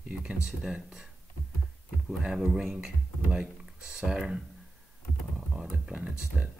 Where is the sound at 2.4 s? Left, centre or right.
Centre.